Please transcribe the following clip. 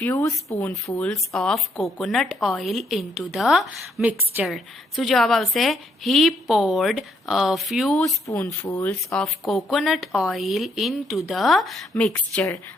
Few spoonfuls of coconut oil into the mixture. શું જવાબ આવશે? He poured a few spoonfuls of coconut oil into the mixture.